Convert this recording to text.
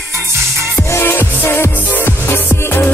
Faces, you see.